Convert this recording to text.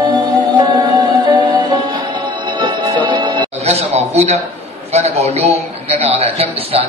المدرسة موجودة، فأنا بقول لهم ان أنا على أتم استعداد.